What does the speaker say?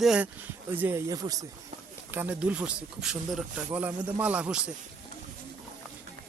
ওই যে ইয়ে পড়ছে, কানে দুল পড়ছে, খুব সুন্দর একটা গলার মধ্যে মালা পড়ছে।